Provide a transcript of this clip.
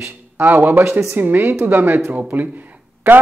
Ao abastecimento da metrópole.